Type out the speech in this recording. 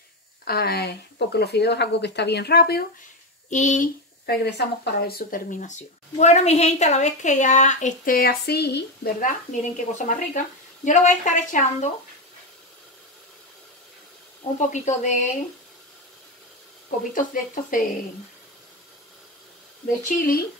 Porque los fideos es algo que está bien rápido. Y regresamos para ver su terminación. Bueno, mi gente, a la vez que ya esté así, ¿verdad? Miren qué cosa más rica. Yo le voy a estar echando un poquito de copitos de estos de chili.